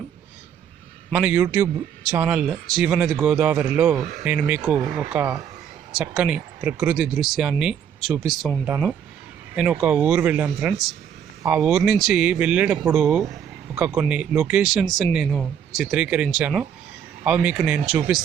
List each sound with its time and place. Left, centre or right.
1.1 s a man's voice: centre